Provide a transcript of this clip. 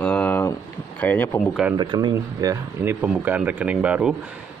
Kayaknya pembukaan rekening ya. Ini pembukaan rekening baru.